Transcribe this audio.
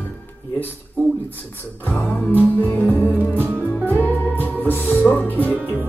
Есть улицы центральные, высокие и